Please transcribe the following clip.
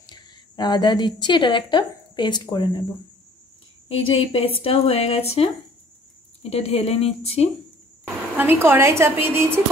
আদা দিচ্ছি, এটার একটা পেস্ট করে নেব। এই যে এই পেস্টটাও হয়ে গেছে, এটা ঢেলে নিচ্ছি। আমি কড়াই চাপিয়ে দিয়েছি।